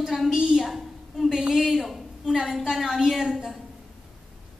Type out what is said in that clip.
Tranvía, un velero, una ventana abierta.